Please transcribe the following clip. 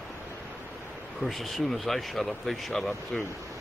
Of course, as soon as I shut up, they shut up too.